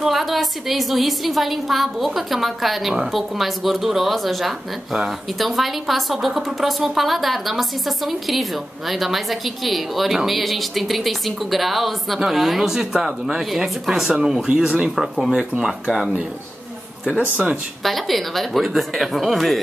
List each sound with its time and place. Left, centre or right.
0.0 s a woman's voice: centre
17.8 s a woman's voice: centre